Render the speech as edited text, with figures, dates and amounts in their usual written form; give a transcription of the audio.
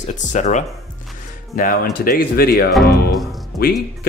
Etc. Now in today's video, we